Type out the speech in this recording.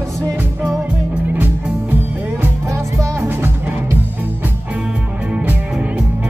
Seem to know me, they don't pass by.